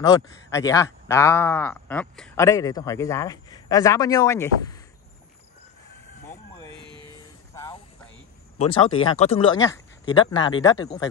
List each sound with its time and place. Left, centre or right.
0.0 s speech: centre
6.2 s chicken: centre
6.7 s music: centre
7.5 s a sound: centre
8.5 s speech: centre